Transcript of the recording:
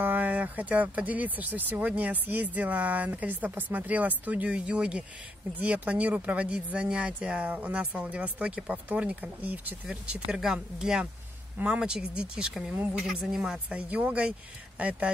Я хотела поделиться, что сегодня я съездила, наконец-то посмотрела студию йоги, где я планирую проводить занятия у нас в Владивостоке по вторникам и в четвергам для мамочек с детишками. Мы будем заниматься йогой. Это